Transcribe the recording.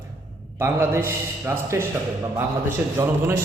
বাংলাদেশ রাষ্ট্রের সাথে বা বাংলাদেশের জনগণের।